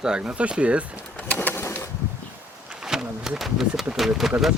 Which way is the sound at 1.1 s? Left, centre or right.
Left.